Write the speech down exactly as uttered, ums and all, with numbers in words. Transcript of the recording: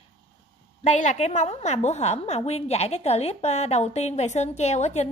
Đây là cái móng mà bữa hổm mà Quyên dạy cái clip đầu tiên về sơn treo ở trên.